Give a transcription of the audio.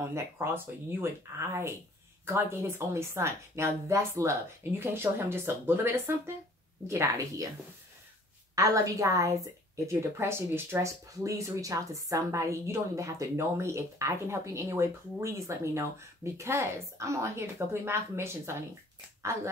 On that cross for you and I. God gave his only son. Now that's love. And you can't show him just a little bit of something? Get out of here. I love you guys. If you're depressed, if you're stressed, please reach out to somebody. You don't even have to know me. If I can help you in any way, please let me know, because I'm on here to complete my commissions, honey. I love